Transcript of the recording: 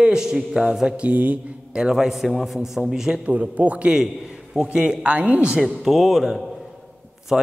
Neste caso aqui, ela vai ser uma função bijetora. Por quê? Porque a injetora só